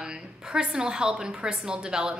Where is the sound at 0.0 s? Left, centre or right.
Centre.